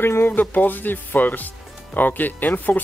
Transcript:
Remove the positive first, okay, and for